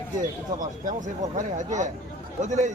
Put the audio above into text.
De, kusa ba, piang se bol khani hai de. Odile.